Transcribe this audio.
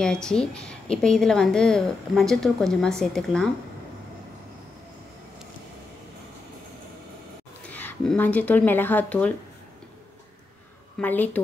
இப்போ இதில் வந்து மஞ்சத்தூள் கொஞ்சமாக சேர்த்துக்கலாம். மஞ்சத்தூள், மிளகாத்தூள், மல்லித்தூள்.